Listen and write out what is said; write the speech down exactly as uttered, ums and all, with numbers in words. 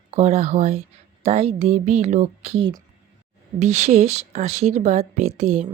করা হয়। তাই দেবী লক্ষ্মীর বিশেষ আশীর্বাদ পেতে।